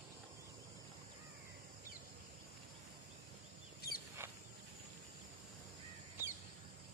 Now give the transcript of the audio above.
(no speech)